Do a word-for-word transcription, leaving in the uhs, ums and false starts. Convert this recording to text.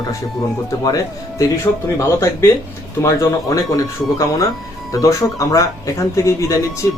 সে পূরণ করতে পারে। তো ঋষভ, তুমি ভালো থাকবে, তোমার জন্য অনেক অনেক শুভকামনা। তো দর্শক, আমরা এখান থেকেই বিদায় নিচ্ছি।